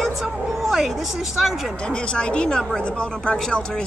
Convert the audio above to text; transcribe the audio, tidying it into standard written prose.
Handsome boy. This is Sergeant, and his ID number at the Baldwin Park Shelter is